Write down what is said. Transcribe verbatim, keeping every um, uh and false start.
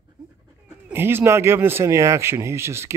He's not giving us any action. He's just